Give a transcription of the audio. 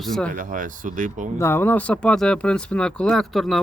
Все. Пружинка лягає сюди повністю. Да, вона все падає, в принципі, на колектор, на